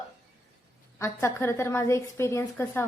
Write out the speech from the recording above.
आजचा खरं तर माझा एक्सपिरियन्स कसा.